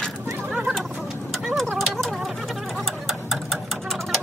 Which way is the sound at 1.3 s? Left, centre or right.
Centre.